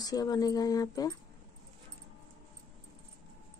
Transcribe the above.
बनेगा यहाँ पे।